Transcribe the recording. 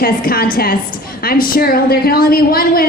Chess contest. I'm sure there can only be one winner.